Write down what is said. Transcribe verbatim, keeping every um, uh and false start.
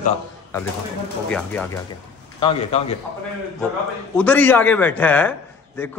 अब देखो, हो गया, आ गया, आ गया, आ गया। कहाँ गया, कहाँ गया? वो उधर ही जाके बैठा है, देखो।